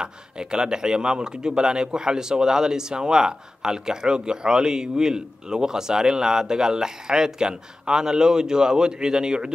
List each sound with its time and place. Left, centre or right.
0.0 s speech: centre